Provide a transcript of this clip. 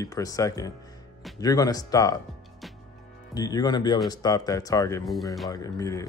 Per second, you're gonna stop. You're gonna be able to stop that target moving like immediately.